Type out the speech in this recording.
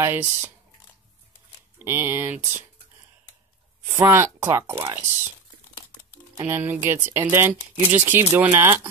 And front clockwise. And then you just keep doing that.